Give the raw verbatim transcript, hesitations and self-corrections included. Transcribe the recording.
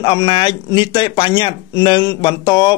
អំណាចនីតិបញ្ញត្តិនិងបន្ត។